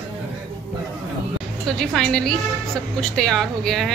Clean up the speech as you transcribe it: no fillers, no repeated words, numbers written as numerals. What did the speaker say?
तो जी फाइनली सब कुछ तैयार हो गया है।